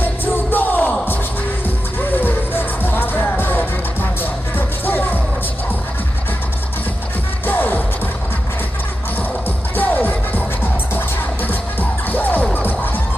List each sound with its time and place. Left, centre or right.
0.0 s music: left
2.0 s music: left
7.4 s music: left
9.8 s music: left